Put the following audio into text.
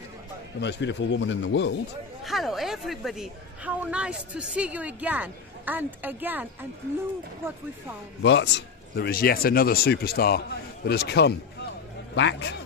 The most beautiful woman in the world. Hello everybody, how nice to see you again and again, and look what we found. But there is yet another superstar that has come back.